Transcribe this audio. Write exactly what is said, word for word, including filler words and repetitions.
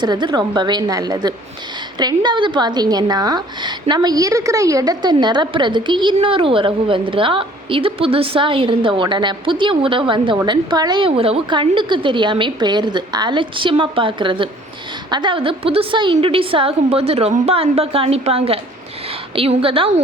ரொம்பவே நல்லது. ரெண்டாவது பார்த்திங்கன்னா, நம்ம இருக்கிற இடத்த நிரப்புறதுக்கு இன்னொரு உறவு வந்துடும். இது புதுசாக இருந்த உடனே, புதிய உறவு வந்தவுடன் பழைய உறவு கண்ணுக்கு தெரியாமல் போயிடுது, அலட்சியமாக பார்க்குறது. அதாவது புதுசாக இன்ட்ரடியூஸ் ஆகும்போது ரொம்ப அன்பாக காணிப்பாங்க, இவங்க தான்.